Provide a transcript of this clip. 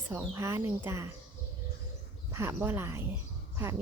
2 พาหนึ่งจ้า พระบ่หลาย พระ